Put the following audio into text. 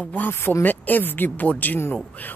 Want fɔ mek ɛvribɔdi no.